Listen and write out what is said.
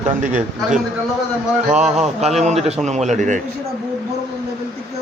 ডান দিকে। হ্যাঁ হ্যাঁ, কালী মন্দিরটার সামনে ময়লাডি, রাইট। বহুত বড় বড় লেভেল থেকে।